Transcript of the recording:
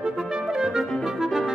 (no speech)